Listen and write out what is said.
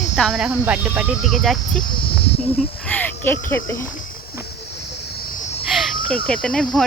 তো আমরা এখন বার্থডে পার্টির দিকে যাচ্ছি কেক খেতে। কেক খেতে নয়।